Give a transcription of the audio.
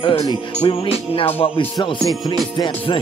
Early. We reap now what we sow, say 3 steps.